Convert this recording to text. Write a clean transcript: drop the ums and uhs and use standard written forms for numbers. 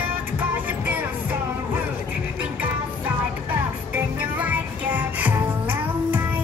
Cause you feel so rude. Think outside the box, then you like it. Hello, my.